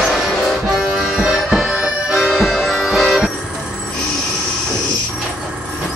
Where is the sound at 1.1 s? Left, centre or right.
Centre.